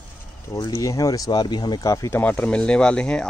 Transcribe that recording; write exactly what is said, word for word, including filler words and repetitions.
तोड़ लिए हैं और इस बार भी हमें काफ़ी टमाटर मिलने वाले हैं।